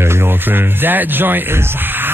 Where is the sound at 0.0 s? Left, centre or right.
Right.